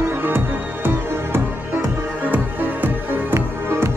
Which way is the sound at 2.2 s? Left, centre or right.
Right.